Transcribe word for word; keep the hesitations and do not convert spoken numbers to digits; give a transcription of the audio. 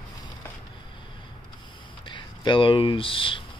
Bellows.